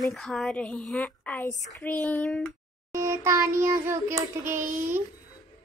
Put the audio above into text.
खा रहे हैं आइसक्रीम। ये तानिया सो के उठ गई।